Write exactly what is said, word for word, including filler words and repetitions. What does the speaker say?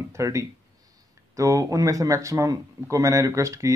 Thirty, तो उनमें से मैक्सिमम को मैंने रिक्वेस्ट की।